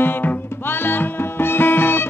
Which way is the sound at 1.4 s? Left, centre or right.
Left.